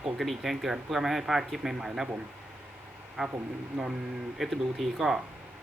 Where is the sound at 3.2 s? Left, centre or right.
Centre.